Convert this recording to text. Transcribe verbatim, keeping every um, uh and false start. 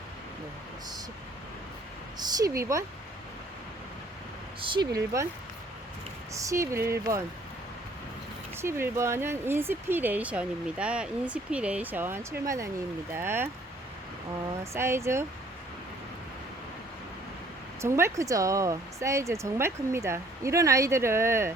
네, 십, 십이 번, 십일 번, 십일 번, 십일 번은 인스피레이션입니다. 인스피레이션 칠만 원입니다. 어, 사이즈 정말 크죠. 사이즈 정말 큽니다. 이런 아이들을.